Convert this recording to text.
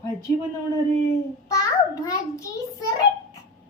भाजी बनवणार आहे. पावभाजी सरक.